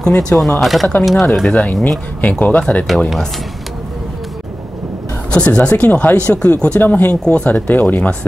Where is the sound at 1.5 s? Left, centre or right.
Centre.